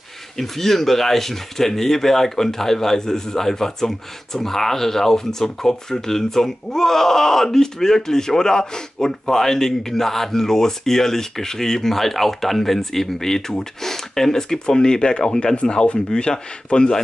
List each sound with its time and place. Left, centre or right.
0.4 s speech: centre